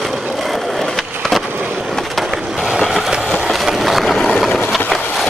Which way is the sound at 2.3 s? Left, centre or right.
Centre.